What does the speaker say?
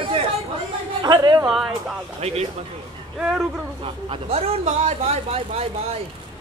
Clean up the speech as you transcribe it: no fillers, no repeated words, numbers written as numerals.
अरे भाई भाई गेट बंद है। ए रुक रुक रुक। वरुण भाई भाई भाई भाई भाई।